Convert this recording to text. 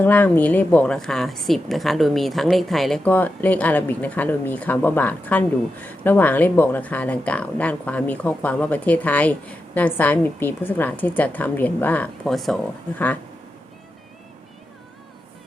ข้างล่างมีเลขบอกราคา 10 นะคะ โดยมีทั้งเลขไทยและก็เลขอาราบิกนะคะ โดยมีคำว่าบาทขั้นอยู่ระหว่างเลขบอกราคาดังกล่าว ด้านขวามีข้อความว่าประเทศไทย ด้านซ้ายมีปีพุทธศักราชที่จัดทำเหรียญว่าพศนะคะ